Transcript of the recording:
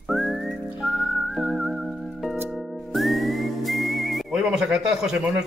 Hoy vamos a catar José Manuel.